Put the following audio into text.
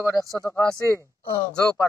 লগত 100 টকা আছে। অ। যৌ।